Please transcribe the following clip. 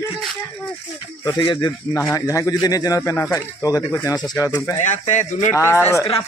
ᱛᱚ ᱴᱷᱤᱠ ᱜᱮᱭᱟ, ᱡᱟᱦᱟᱸᱭ ᱠᱚ ᱡᱩᱫᱤ ᱱᱤᱭᱟᱹ ᱪᱮᱱᱮᱞ ᱯᱮ ᱱᱟᱣᱟ ᱠᱷᱟᱡ, ᱛᱚ ᱜᱟᱛᱮ ᱠᱚ ᱪᱮᱱᱮᱞ ᱥᱟᱵᱥᱠᱨᱟᱭᱤᱵ ᱛᱟᱵᱚᱱ ᱯᱮ᱾ ᱫᱟᱭᱟᱛᱮ ᱫᱩᱞᱟᱹᱲ ᱛᱮ ᱟᱨ ᱥᱟᱵᱥᱠᱨᱟᱭᱤᱵ᱾